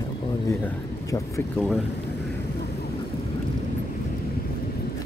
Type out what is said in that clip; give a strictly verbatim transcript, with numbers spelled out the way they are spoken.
All the uh, traffic over.